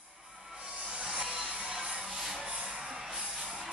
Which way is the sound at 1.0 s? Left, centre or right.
Right.